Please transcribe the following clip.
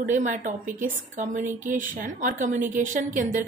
Today my topic is communication और communication के अंदर।